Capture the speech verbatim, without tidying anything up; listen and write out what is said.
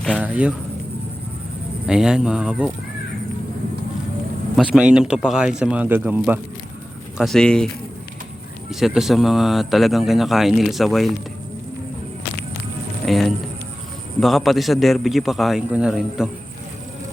Tayo. Ayan mga kabok. Mas mainam to pakain sa mga gagamba. Kasi isa to sa mga talagang kinakain nila sa wild. Ayan. Baka pati sa derby pakain ko na rin to.